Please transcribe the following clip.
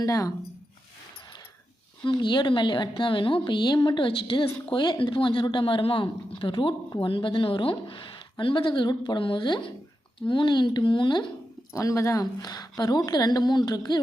ரெண்டா? நமக்கு ஏயோட மேலே மட்டும் தான் வேணும். இப்போ ஏ மட்டும் வச்சுட்டு ஸ்கொயர் இந்த பக்கம் கொஞ்சம் ரூட்டாக மாறுமா? இப்போ ரூட் 9ன்னு வரும். 9க்கு ரூட் போடும்போது 3 இன்ட்டு 3 9ஆ? இப்போ ரூட்டில் ரெண்டு மூணு இருக்குது.